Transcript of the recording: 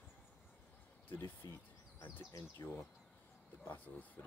To defeat and to endure the battles for